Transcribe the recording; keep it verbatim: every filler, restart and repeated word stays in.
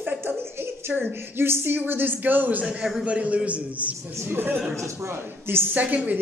Effect on the eighth turn. You see where this goes, and everybody loses. That's Princess Bride. The second.